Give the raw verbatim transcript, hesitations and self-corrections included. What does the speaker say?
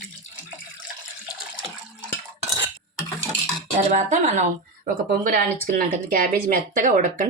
తర్వాత మనం ఒక పొంగు రానిచ్చుకున్నాం కదా, క్యాబేజీ మెత్తగా ఉడకండి.